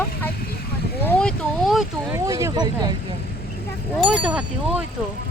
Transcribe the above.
ওই তো, ওই তো, ওই যে ওখানটায়, ওই তো হাতি, ওই তো।